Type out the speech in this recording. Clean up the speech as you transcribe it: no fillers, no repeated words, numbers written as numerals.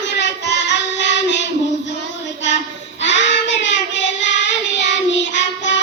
रखा अल्लाह ने हुजूर का, आमना के लाल यानी आका।